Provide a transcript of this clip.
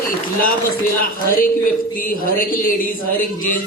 इथला बसलेला हर एक व्यक्ती, हर एक लेडीज, हर एक जेंट्स.